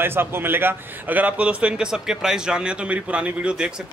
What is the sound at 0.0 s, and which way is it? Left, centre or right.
A man's voice, right.